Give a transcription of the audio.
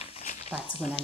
But kona.